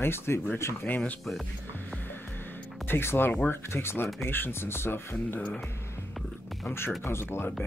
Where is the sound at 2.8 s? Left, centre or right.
Left.